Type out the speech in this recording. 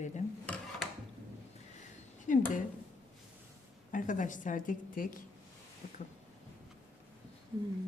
Şimdi arkadaşlar diktik. Bakın.